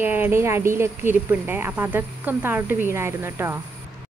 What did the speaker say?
ഇടയിൽ അടിയിലൊക്കെ ഇരിപ്പുണ്ട്. അപ്പോൾ അതൊക്കെ ഒന്ന് താഴോട്ട് വീണായിരുന്നു കേട്ടോ.